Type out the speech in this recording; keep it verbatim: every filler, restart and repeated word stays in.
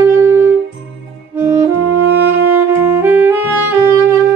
(no speech)